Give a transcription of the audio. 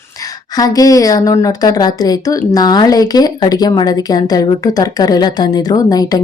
ಹಾಗೆ ನೋಡಿ ನೋಡ್ತಾ ರಾತ್ರಿ ಆಯಿತು. ನಾಳೆಗೆ ಅಡುಗೆ ಮಾಡೋದಕ್ಕೆ ಅಂತ ಹೇಳ್ಬಿಟ್ಟು ತರಕಾರಿ ಎಲ್ಲ ತಂದಿದ್ರು. ನೈಟ್.